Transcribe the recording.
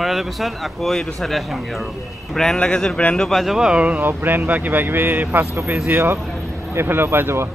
পিছত আকৌ এইটো চাইডে আহিমগৈ। আৰু ব্ৰেণ্ড লাগে যদি ব্ৰেণ্ডো পাই যাব, আৰু অফ ব্ৰেণ্ড বা কিবা কিবি ফাৰ্ষ্ট কপি যিয়ে হওক এইফালেও পাই যাব।